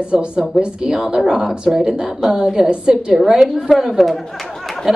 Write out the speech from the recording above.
Myself some whiskey on the rocks right in that mug, and I sipped it right in front of him. And